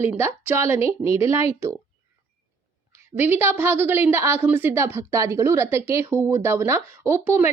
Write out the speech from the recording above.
ಚಾಲನೆ ನೀಡಲಾಯಿತು. ವಿವಿಧ ಭಾಗಗಳಿಂದ ಆಗಮಿಸಿದ್ದ ಭಕ್ತಾದಿಗಳು ರಥಕ್ಕೆ ಹೂವು, ದವನ, ಉಪ್ಪು.